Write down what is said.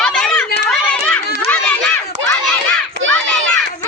হবে না, হবে না, হবে না, হবে না।